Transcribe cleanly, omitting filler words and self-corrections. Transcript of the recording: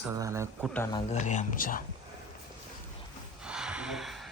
असं झालाय कुटाणा घरी आमच्या.